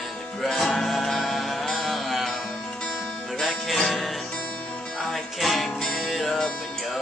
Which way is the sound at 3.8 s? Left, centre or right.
Centre.